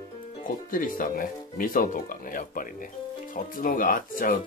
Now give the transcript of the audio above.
こってりしたね、味噌とかね、やっぱりね、そっちの方が合っちゃう。